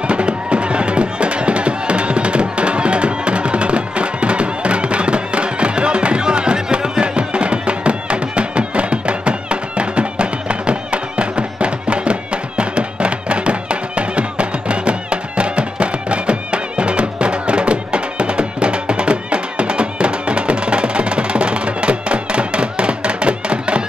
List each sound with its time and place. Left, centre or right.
0.0 s music: right